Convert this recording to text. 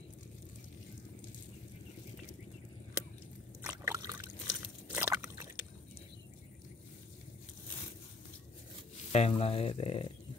Em lại để.